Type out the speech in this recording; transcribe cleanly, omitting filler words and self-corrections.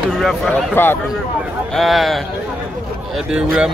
Ɔkɔ Adom. Yɛde wura mu.